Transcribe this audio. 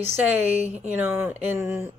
Say, you know, in